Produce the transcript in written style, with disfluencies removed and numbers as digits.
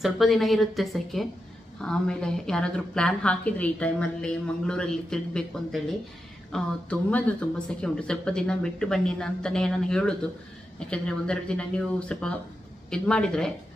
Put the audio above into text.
ಸ್ವಲ್ಪ ದಿನ ಇರುತ್ತೆ ಸೆಕೆ. ಆಮೇಲೆ ಯಾರಾದರೂ ಪ್ಲ್ಯಾನ್ ಹಾಕಿದರೆ ಈ ಟೈಮಲ್ಲಿ ಮಂಗಳೂರಲ್ಲಿ ತಿರುಗಬೇಕು ಅಂತೇಳಿ, ತುಂಬ ಅಂದರೆ ತುಂಬ ಸೆಕೆ ಉಂಟು. ಸ್ವಲ್ಪ ದಿನ ಬಿಟ್ಟು ಬನ್ನಿ ಅಂತಲೇ ನಾನು ಹೇಳೋದು. ಯಾಕೆಂದರೆ ಒಂದೆರಡು ದಿನ ನೀವು ಸ್ವಲ್ಪ ಇದು ಮಾಡಿದರೆ.